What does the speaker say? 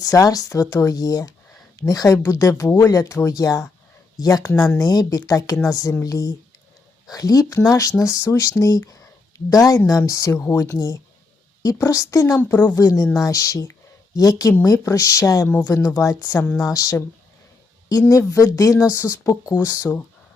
Царство Твоє, нехай буде воля Твоя, як на небі, так і на землі. Хліб наш насущний дай нам сьогодні і прости нам провини наші, які ми прощаємо винуватцям нашим. І не введи нас у спокусу,